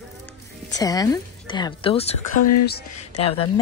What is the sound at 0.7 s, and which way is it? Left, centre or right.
Speech, centre.